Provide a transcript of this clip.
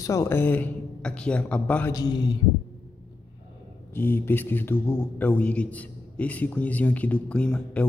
Pessoal, aqui a barra de pesquisa do Google é o Widgets. Esse íconezinho aqui do clima é o